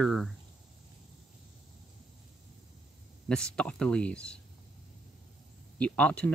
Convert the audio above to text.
Mistoffelees. You ought to